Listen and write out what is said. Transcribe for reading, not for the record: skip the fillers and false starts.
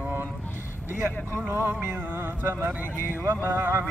ليأكلوا من ثمره وما.